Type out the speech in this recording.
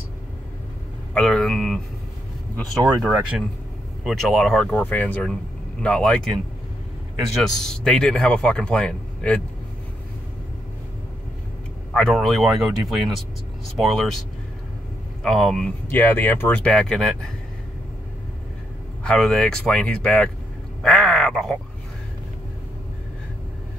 Other than the story direction, which a lot of hardcore fans are not liking, is just they didn't have a fucking plan. I don't really want to go deeply into spoilers. Yeah, the Emperor's back in it. How do they explain he's back? Ah, the whole...